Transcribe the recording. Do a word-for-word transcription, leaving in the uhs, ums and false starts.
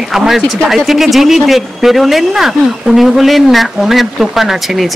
আমার বাড়ি থেকে যিনি বেরোলেন না, উনি হলেন না, ওনার দোকান আছে নিজে।